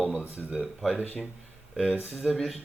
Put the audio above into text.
Olmadı, sizle paylaşayım. Size bir